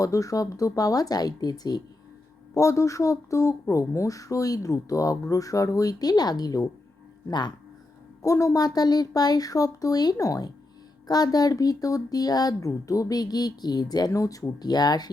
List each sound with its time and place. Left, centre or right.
0.0 s speech: left
2.6 s speech: left
7.3 s speech: left
8.2 s speech: left
14.1 s speech: left